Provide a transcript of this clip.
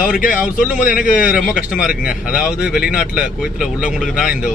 அவர் சொல்லும் போது எனக்கு ரொம்ப கஷ்டமா இருக்குங்க. அதாவது வெளிநாட்டில் குவைத்தில் உள்ளவங்களுக்கு தான் இந்த